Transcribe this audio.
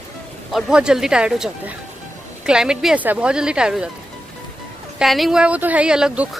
और बहुत जल्दी टायर्ड हो जाते हैं। क्लाइमेट भी ऐसा है, बहुत जल्दी टायर्ड हो जाते हैं। टैनिंग हुआ है वो तो है ही अलग दुख।